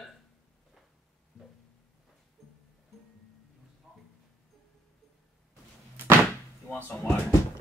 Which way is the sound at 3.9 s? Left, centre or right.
Centre.